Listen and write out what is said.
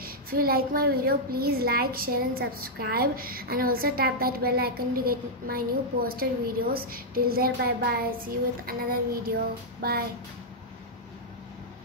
If you like my video, please like, share and subscribe, and also tap that bell icon to get my new posted videos. Till there, bye bye. See you with another video. Bye.